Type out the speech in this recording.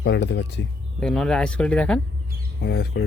Quality দেখাচ্ছি। দেখুন, নরের আইস কোয়ালিটি দেখান। আইস।